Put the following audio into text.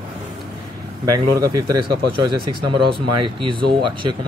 Bangalore का fifth race का first choice है 6 नंबर हॉर्स माइटीजो अक्षय कुमार।